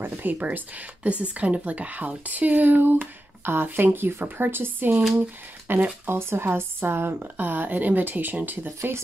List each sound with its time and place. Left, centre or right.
0.0 s a sound: right
0.6 s a woman's voice: right
6.0 s a woman's voice: right